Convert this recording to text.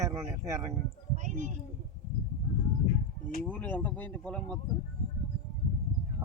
ఎర్రంగా. ఈ ఊర్లో ఎంత పోయింది పొలం మొత్తం?